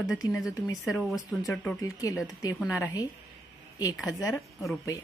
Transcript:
पद्धतीनं जर तुम्ही सर्व वस्तूंचं टोटल केलं तर ते होणार आहे 1000 रुपये.